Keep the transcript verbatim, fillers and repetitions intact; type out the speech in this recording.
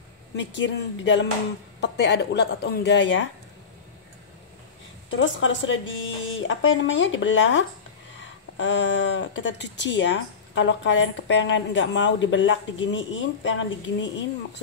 Mikirin di dalam pete ada ulat atau enggak ya. Terus kalau sudah di apa ya namanya dibelak, uh, kita cuci ya. Kalau kalian kepengen nggak mau dibelak diginiin, pengen diginiin maksud.